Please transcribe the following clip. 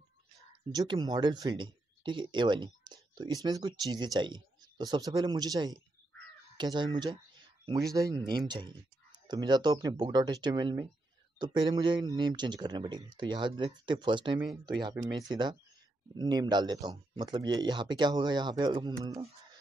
जो कि model field है, ठीक है, ये वाली। तो इसमें से कुछ चीज़ें चाहिए। तो सबसे पहले मुझे चाहिए, क्या चाहिए मुझे? मुझे चाहिए नेम चाहिए। तो मैं जाता हूँ अपने book.html में। तो पहले मुझे नेम चेंज करने पड़ेगी। तो यहाँ देख सकते फर्स्ट टाइम है, तो यहाँ पे मैं सीधा नेम डाल देता हूँ। मतलब ये यहाँ पे क्या होगा, यहाँ पे हम।